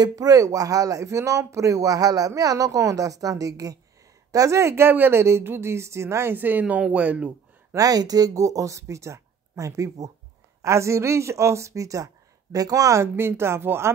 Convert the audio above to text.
Pray wahala. If you no pray wahala. Me, I no come understand again. Dem say e get where dem dey do dis thing. Na e say e no well o. Na e take go hospital, my people. As e reach hospital, dem come admit am for how.